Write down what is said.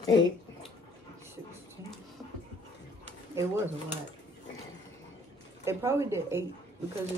8. 16. It was a lot. They probably did 8 because.